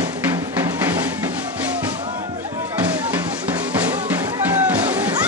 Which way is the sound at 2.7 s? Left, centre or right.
Centre.